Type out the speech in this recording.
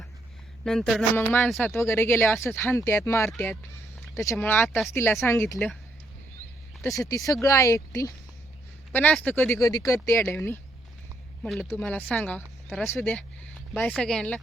नंतर ना मग माणसात वगैरे गेल्या असंच हाणत्यात मारत्यात. त्याच्यामुळं आताच तिला सांगितलं. तसं ती सगळं ऐकती, पण असतं कधी कधी करते अडवणी. म्हणलं तुम्हाला सांगा. तर असू द्या, बाय सगळ्यांना.